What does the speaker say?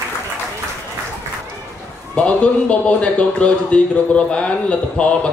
បាទអរគុណបងប្អូនអ្នកគ្រប់គ្រងជាទីគោរពរាប់អានលទ្ធផល។